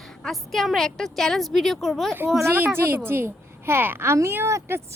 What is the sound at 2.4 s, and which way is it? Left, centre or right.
A child's voice, right.